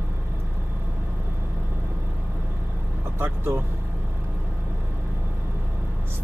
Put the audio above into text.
A tak to.